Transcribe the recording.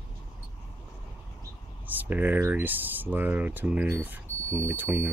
It's very slow to move in between